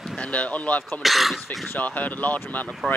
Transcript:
And on live commentary of this fixture, I heard a large amount of